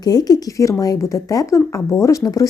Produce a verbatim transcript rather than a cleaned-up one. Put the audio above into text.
Кейки кефір має бути теплим, а борошно.